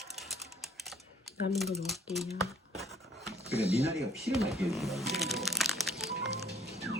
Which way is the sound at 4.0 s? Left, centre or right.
Centre.